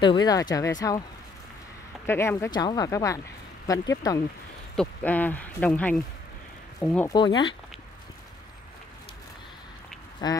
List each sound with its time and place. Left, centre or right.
0.0 s speech: centre
2.0 s speech: centre
7.1 s speech: centre
10.2 s speech: centre